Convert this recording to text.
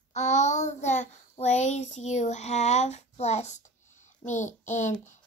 All the ways you have blessed me in.